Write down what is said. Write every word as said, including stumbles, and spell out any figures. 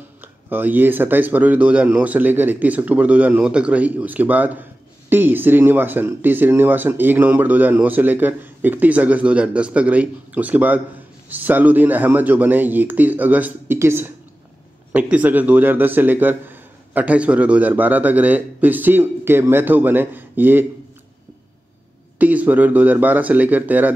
ये सत्ताईस फरवरी दो हज़ार नौ से लेकर इकतीस अक्टूबर दो हज़ार नौ तक रही। उसके बाद टी श्रीनिवासन टी श्रीनिवासन एक नवंबर दो हज़ार नौ से लेकर इकतीस अगस्त दो हज़ार दस तक रही। उसके बाद सालुद्दीन अहमद जो बने ये इकतीस अगस्त इक्कीस इकतीस अगस्त दो हज़ार दस से लेकर अट्ठाईस फरवरी दो हज़ार बारह तक रहे। फिर सी के मैथ्यू बने, ये तीस फरवरी दो हज़ार बारह से लेकर तेरह।